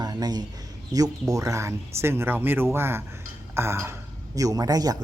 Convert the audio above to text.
ในยุคโบราณ ซึ่งเราไม่รู้ว่า อยู่มาได้อย่าง